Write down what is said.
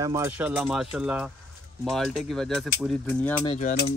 माशाल्लाह माशाल्लाह, माल्टे की वजह से पूरी दुनिया में जो है ना।